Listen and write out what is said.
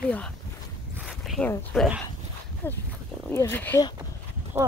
Your parents, but that's fucking weird. Yeah.